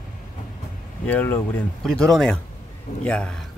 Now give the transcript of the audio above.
Yellow green 불이 들어오네요. 야.